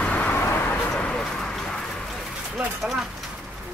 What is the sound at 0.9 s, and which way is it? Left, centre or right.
Bird, centre.